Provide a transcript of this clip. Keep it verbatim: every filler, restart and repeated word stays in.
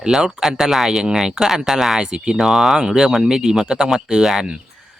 แล้วอันตรายยังไง ก็อันตรายสิพี่น้อง เรื่องมันไม่ดีมันก็ต้องมาเตือน